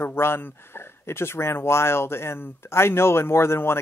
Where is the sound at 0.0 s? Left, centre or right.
Left.